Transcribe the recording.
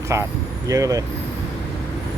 ขาดเยอะเลย